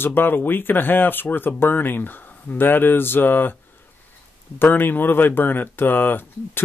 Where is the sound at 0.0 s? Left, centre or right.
Left.